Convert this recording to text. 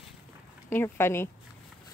You're funny.